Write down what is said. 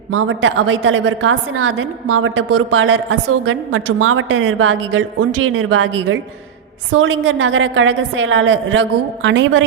மாவட்ட அவைத்தலைவர் காசிநாதன், மாவட்ட பொறுப்பாளர் அசோகன் மற்றும் மாவட்ட நிர்வாகிகள், ஒன்றிய நிர்வாகிகள், சோளிங்கர் நகர கழக செயலாளர் ரகு அனைவரையும்.